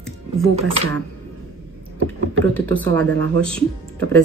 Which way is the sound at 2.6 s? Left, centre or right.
Centre.